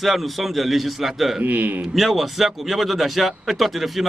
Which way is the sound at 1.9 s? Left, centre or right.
Centre.